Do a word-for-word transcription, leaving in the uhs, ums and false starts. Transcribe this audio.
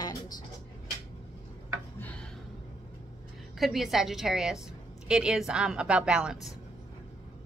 Could be a Sagittarius. It is um, about balance.